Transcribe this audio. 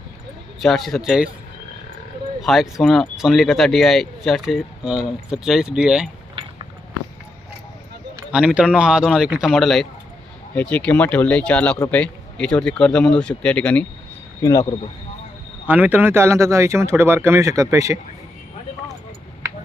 447. हा एक सोनालिकाचा DI 447 DI. आणि मित्रांनो, हा 2019चा मॉडेल आहे. याची किंमत ठेवली आहे 4 लाख रुपये. याच्यावरती कर्ज मंजूर होऊ शकते या ठिकाणी 3 लाख रुपये. आणि मित्रांनो, इथे आल्यानंतर याच्यामध्ये थोडेफार कमी होऊ शकतात पैसे.